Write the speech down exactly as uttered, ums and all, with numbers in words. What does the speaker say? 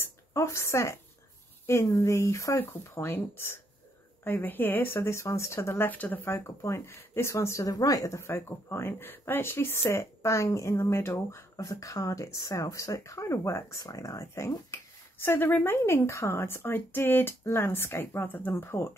Offset in the focal point over here, so this one's to the left of the focal point, this one's to the right of the focal point, but I actually sit bang in the middle of the card itself, so it kind of works like that, I think. So the remaining cards I did landscape rather than portrait.